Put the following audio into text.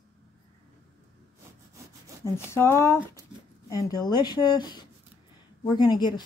And soft and delicious. We're going to get a